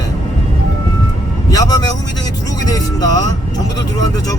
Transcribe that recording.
야밤에 후미등이 들어오게 되어 있습니다. 전부들 들어왔는데 저.